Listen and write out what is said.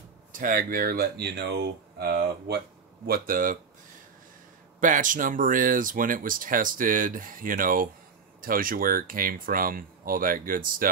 Tag there letting you know what the batch number is, when it was tested, you know, tells you where it came from, all that good stuff.